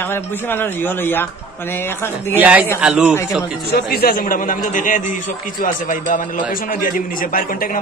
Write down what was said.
আমার ভুসিমালর ইয়ে লইয়া, মানে এক এক দিকে পিয়াজ, আলু, সব কিছু। সব কিছু আছে মোটামুটি, আমি তো দেখাই দিছি, সব কিছু আছে পাইবা, মানে লোকেশনও দিয়া দিমু নিচে, ভাইর কন্ট্যাক্ট।